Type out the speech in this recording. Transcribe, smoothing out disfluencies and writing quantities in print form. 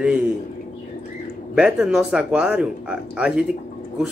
Beta no nosso aquário, a gente